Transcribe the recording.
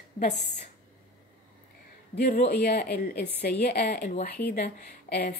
بس دي الرؤية السيئة الوحيدة.